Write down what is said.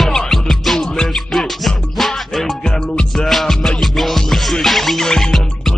Nothing but a dope man's bitch. Ain't got no job, now you want the trick. You ain't nothing but